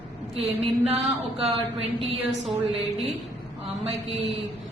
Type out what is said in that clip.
Okay, నిన్న ఒక 20 years old lady, ఆ అమ్మాయికి.